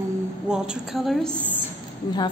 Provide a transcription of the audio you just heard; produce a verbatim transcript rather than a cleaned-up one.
Watercolors. We have.